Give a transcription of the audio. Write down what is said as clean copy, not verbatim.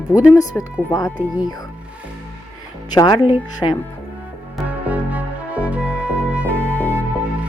Будемо святкувати їх. Чарлі Шемп.